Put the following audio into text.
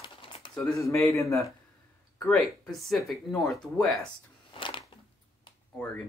So this is made in the great Pacific Northwest, Oregon.